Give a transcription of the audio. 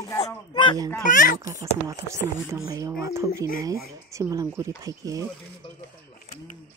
Yang khe bo kaka song wathop swnamwi tonglaio, wathop rinai simalang guri phaikhe.